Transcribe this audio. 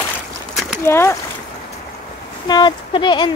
Yep. Now let's put it in.